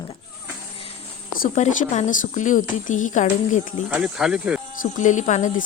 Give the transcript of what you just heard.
सुपारीची पानं सुकली होती, तीही काढून घेतली. खाली खाली. सुकलेली पानं.